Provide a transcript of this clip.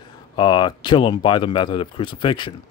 kill him by the method of crucifixion.